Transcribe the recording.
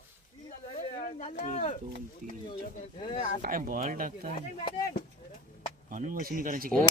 1, 2, 3, 4. काय बॉल टाकता म्हणून वशिनीकरांची.